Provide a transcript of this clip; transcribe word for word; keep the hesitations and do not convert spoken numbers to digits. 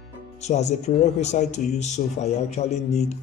So as a prerequisite to use SOFA, you actually need